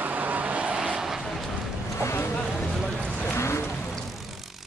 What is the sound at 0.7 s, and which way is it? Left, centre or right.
Vehicle, centre.